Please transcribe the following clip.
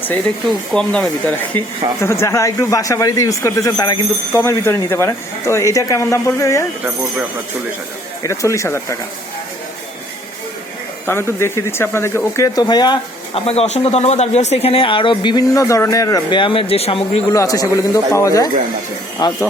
এটা একটু কম দামের ভিতরে আর কি। তো যারা একটু বাসা বাড়িতে ইউজ করতেছেন তারা কিন্তু কমের ভিতরে নিতে পারেন। তো এটা কেমন দাম পড়বে ভাইয়া? এটা পড়বে আপনার 40,000। এটা 40,000 টাকা। তো আমি একটু দেখিয়ে দিচ্ছি আপনাদেরকে। ওকে, তো ভাইয়া আপনাকে অসংখ্য ধন্যবাদ। আর ভিউয়ার্স, এখানে আরো বিভিন্ন ধরনের ব্যায়ামের যে সামগ্রীগুলো আছে সেগুলো কিন্তু পাওয়া যায়। তো।